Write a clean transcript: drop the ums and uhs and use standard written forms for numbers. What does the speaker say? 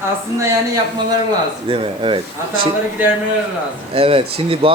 Aslında yani yapmaları lazım. Değil mi? Evet. Hataları gidermeleri lazım. Evet. Şimdi.